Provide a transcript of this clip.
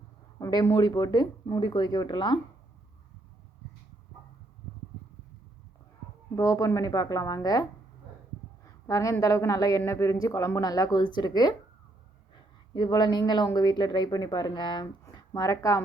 அப்படியே மூடி போட்டு மூடி கொதிக்க விட்டுடலாம். இப்போ ஓப்பன் பண்ணி பார்க்கலாம் வாங்க. பாருங்கள், இந்த அளவுக்கு நல்லா எண்ணெய் பிரிஞ்சு குழம்பு நல்லா கொதிச்சிருக்கு. இது போல் நீங்களும் உங்கள் வீட்டில் ட்ரை பண்ணி பாருங்கள். மறக்காமல்.